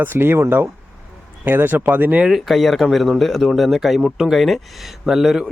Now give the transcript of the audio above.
Sleeve ഉണ്ടാവും. ഏകദേശം 17 കൈയിറക്കം വരുന്നുണ്ട്. അതുകൊണ്ട് തന്നെ കൈമുട്ടും കൈന് നല്ലൊരു